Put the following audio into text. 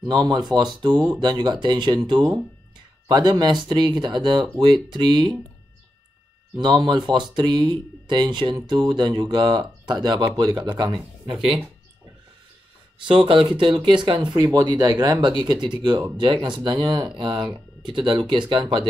Normal force 2 dan juga tension 2. Pada mass 3 kita ada weight 3, normal force 3, tension 2 dan juga tak ada apa-apa dekat belakang ni. Okay. So kalau kita lukiskan free body diagram bagi ketiga-tiga objek yang sebenarnya kita dah lukiskan pada